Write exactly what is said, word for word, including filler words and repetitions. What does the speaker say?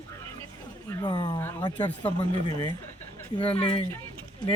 ಆಚರಿಸ್ತಾ ಬಂದಿದ್ದೀವಿ. ಇದರಲ್ಲಿ.